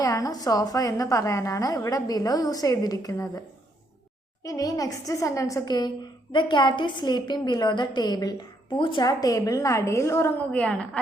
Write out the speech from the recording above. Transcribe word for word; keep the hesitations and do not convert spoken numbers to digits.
ആണ് സോഫ എന്ന് പറയാനാണ് ഇവിടെ ബിലോ യൂസ് ചെയ്തിരിക്കുന്നത്. ഇനി നെക്സ്റ്റ് സെൻറ്റൻസ് ഒക്കെ, The cat is sleeping below the table. പൂച്ച ടേബിളിനടിയിൽ ഉറങ്ങുകയാണ്.